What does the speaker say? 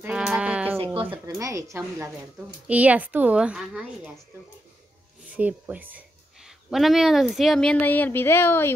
Que se cosa primero y echamos la verdura. Y ya estuvo. Ajá, y ya estuvo. Sí, pues. Bueno, amigos, nos sigan viendo ahí el video. Y